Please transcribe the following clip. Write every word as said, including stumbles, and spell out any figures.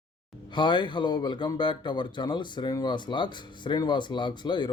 Hi, hello, welcome back to our channel Srinivas vlogs. Srinivas లాక్స్లో.